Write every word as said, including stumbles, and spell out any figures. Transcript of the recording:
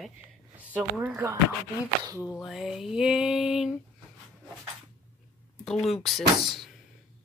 So we're gonna be playing Bluxus.